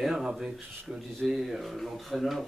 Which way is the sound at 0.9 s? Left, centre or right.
Centre.